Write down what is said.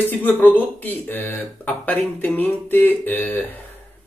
Questi due prodotti apparentemente